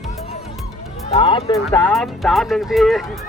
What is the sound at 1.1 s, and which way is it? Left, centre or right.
Speech, centre.